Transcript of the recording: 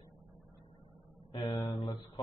And let's call